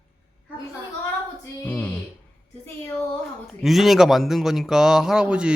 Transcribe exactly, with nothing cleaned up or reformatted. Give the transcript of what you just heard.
유진이가 할아버지 드세요 하고 드리. 유진이가 만든 거니까 할아버지.